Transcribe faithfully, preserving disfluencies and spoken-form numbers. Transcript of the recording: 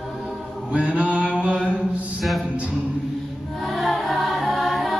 When I was seventeen.